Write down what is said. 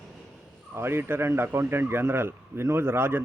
Auditor and Accountant General Vinod Raj.